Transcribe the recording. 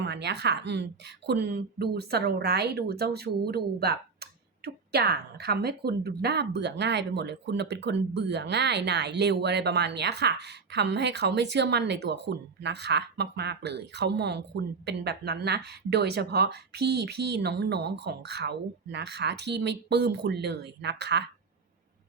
มาณเนี้ยค่ะ คุณดู slow life ดูเจ้าชู้ดูแบบ ทุกอย่างทำให้คุณดูน่าเบื่อง่ายไปหมดเลย คุณน่ะเป็นคนเบื่อง่ายหน่ายเร็วอะไรประมาณเนี้ยค่ะทำให้เขาไม่เชื่อมั่นในตัวคุณนะคะ มาก ๆ เลย เขามองคุณเป็นแบบนั้นนะ โดยเฉพาะพี่ๆน้องๆของเขานะคะ ที่ไม่ปลื้มคุณเลยนะคะ